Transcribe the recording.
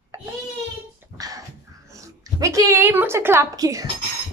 Miki, moczę klapki.